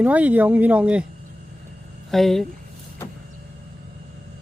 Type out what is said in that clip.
น้อยเดียวพี่น้องเอ้ย ไอ้